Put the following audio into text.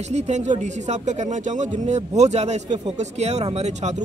Specially thanks जो DC साहब का करना चाहूँगा, जिन्होंने बहुत ज़्यादा इस पर फोकस किया है और हमारे छात्रों।